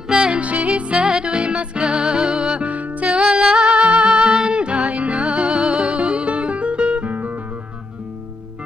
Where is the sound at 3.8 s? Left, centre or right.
Right.